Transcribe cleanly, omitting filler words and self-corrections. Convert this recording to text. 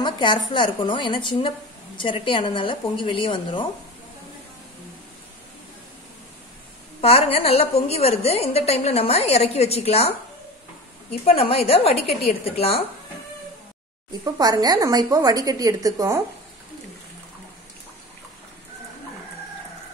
நம்ம கேர்ஃபுல்லாக இருக்கணும், ஏன்னா சின்ன சிரட்டை ஆனதுனால பொங்கி வெளியே வந்துடும். பாருங்க, நல்லா பொங்கி வருது. இந்த டைம்ல நம்ம இறக்கி வச்சுக்கலாம். இப்போ நம்ம இதை வடிகட்டி எடுத்துக்கலாம். இப்போ பாருங்க, நம்ம இப்போ வடிகட்டி எடுத்துக்கோம்.